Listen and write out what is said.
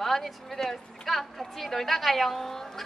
많이 준비되어 있으니까 같이 놀다 가요.